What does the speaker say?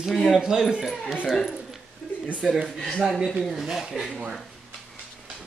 Learning how to play with it, with her. Instead of, she's not nipping her neck anymore.